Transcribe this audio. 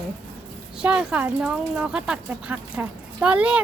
ใช่ค่ะ น้องน้องเขาตักแต่ผักค่ะ ตอนแรก